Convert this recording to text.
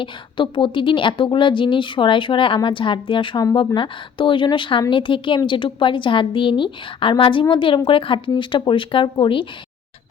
তো প্রতিদিন এতগুলো জিনিস সরাই সরাই আমার ঝাড় দেওয়া সম্ভব না, তো ওই জন্য সামনে থেকে আমি যেটুকু পারি ঝাড় দিয়ে নিই। আর মাঝে মধ্যে এরকম করে খাটের নিচটা পরিষ্কার করি।